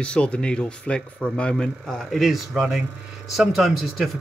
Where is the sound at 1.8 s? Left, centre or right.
Centre.